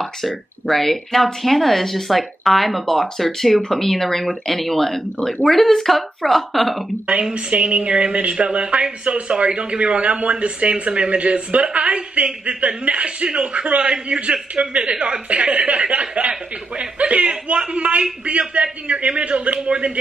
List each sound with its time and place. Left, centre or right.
0.7 s a woman's voice: centre
7.3 s speech: right
9.3 s speech: right
15.2 s speech: right